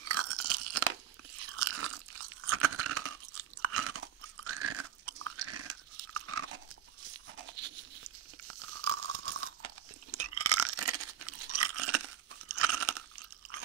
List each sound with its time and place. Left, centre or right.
0.0 s crunch: right
7.1 s a sound: right
8.5 s crunch: right
10.1 s toothbrush: right